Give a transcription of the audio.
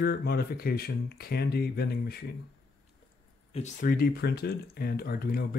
Modification candy vending machine. It's 3D printed and Arduino.